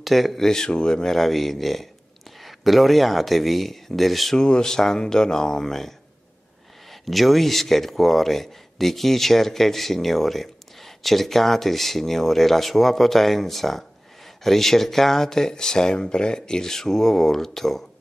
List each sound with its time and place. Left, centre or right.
0.0 s speech: centre
0.5 s speech: centre
1.1 s speech: centre
4.4 s speech: centre